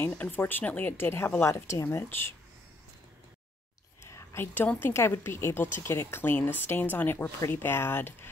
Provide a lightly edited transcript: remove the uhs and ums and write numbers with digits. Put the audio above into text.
Unfortunately, it did have a lot of damage. I don't think I would be able to get it clean. The stains on it were pretty bad.